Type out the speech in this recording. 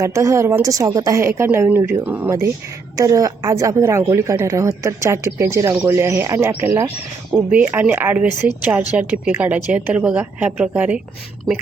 तर सर्वांचं स्वागत आहे एका नवीन व्हिडिओमध्ये. तर आज आपण रांगोळी काढणार आहोत. तर चार टिपक्यांची रांगोळी आहे आणि आपल्याला उभे आणि आडवे असे चार चार टिपके काढायचे आहेत. तर बघा, ह्या प्रकारे मी.